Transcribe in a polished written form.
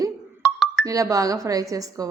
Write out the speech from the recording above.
ఇలా బాగా ఫ్రై చేసుకోవాలి.